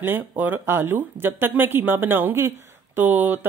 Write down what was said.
और आलू। जब तक मैं कीमा बनाऊंगी तो।